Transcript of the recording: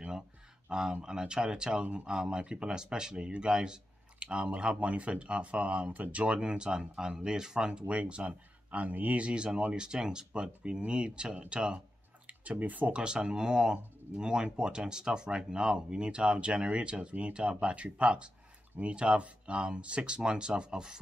And I try to tell my people, especially you guys, will have money for Jordans and lace front wigs and Yeezys and all these things, but we need to be focused on more important stuff right now. We need to have generators. We need to have battery packs. We need to have 6 months of